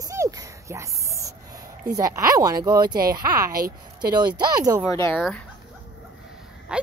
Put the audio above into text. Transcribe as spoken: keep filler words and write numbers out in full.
Think? Yes. He's like, I want to go say hi to those dogs over there. I